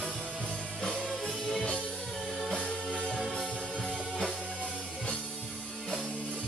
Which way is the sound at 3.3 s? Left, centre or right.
Centre.